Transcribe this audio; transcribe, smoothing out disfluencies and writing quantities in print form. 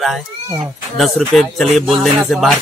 रहा है। 10 रुपये चलिए बोल देने से बाहर।